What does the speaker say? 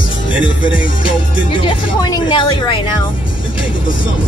And if it ain't broke, then You're disappointing Nelly right now.